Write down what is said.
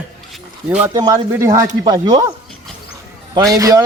એ વાતે મારી બેટી હાચી પાછી હો, પણ એ બે.